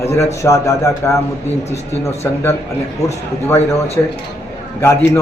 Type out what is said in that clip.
હઝરત શાહ દાદા કયામુદ્દીન ચિશ્તીનો સંદલ અને ઉર્સ ઉજવાઈ રહ્યો છે. ગાદીનો.